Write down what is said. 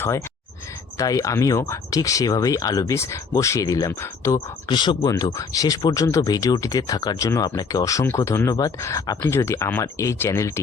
হয়, তাই আমিও ঠিক সেভাবেই আলু বীজ বসিয়ে দিলাম। তো কৃষক বন্ধু, শেষ পর্যন্ত ভিডিওটিতে থাকার জন্য আপনাকে অসংখ্য ধন্যবাদ। আপনি যদি আমার এই চ্যানেলটি